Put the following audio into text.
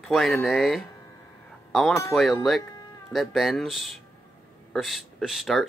Playing an A, I want to play a lick that bends or starts.